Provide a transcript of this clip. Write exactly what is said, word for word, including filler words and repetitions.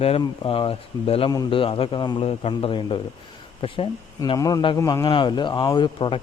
ബലമുണ്ട്, അതൊക്കെ നമ്മൾ കണ്ടറിയേണ്ടി വരും. പക്ഷേ നമ്മളുണ്ടാക്കുമ്പോൾ അങ്ങനെ ആവില്ല. ആ ഒരു പ്രൊഡക്റ്റ്.